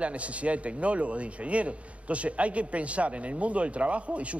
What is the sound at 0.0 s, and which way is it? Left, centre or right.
Speech, right.